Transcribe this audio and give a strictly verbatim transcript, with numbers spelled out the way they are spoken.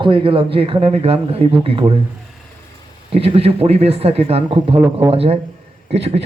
হয়ে গেলাম যে এখানে আমি গান গাইবো কি করে। কিছু কিছু পরিবেশ থাকে গান খুব ভালো গাওয়া যায়, কিছু কিছু।